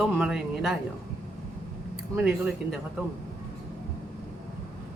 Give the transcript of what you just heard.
ต้มอะไรอย่างนี้ได้อยู่ แม่นีก็เลยกินแต่ข้าวต้ม